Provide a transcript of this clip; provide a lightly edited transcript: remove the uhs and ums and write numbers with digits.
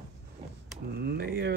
Mayor.